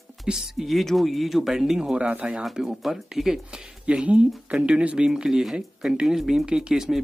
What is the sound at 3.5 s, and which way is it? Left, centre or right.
Speech, centre.